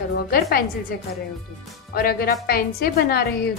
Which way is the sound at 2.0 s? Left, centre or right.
Left.